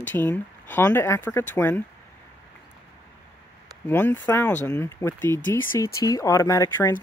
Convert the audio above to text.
Honda Africa Twin 1000 with the DCT automatic transmission.